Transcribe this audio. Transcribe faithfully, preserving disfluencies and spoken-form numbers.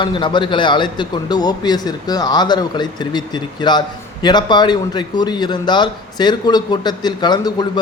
நபர்களை அழைத்து கொண்டு ஓபிஎஸ்ஸிற்கு ஆதரவுகளை தெரிவித்திருக்கிறார். எடப்பாடி ஒன்றை கூறியிருந்தார். செயற்குழு கூட்டத்தில் கலந்து கொள்ப.